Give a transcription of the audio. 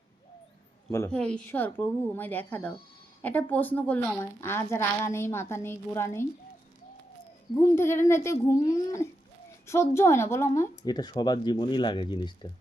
বলো। হে ঈশ্বর প্রভু, আমায় দেখা দাও। একটা প্রশ্ন করলো আমায়, আজ আর আগা নেই, মাথা নেই, গোড়া নেই। ঘুম থেকে নিতে ঘুম মানে সহ্য হয় না, বলো আমায়। এটা সবার জীবনেই লাগে জিনিসটা।